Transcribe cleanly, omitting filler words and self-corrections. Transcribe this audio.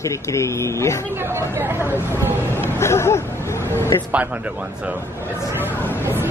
Kitty kitty. It's 501, so it's.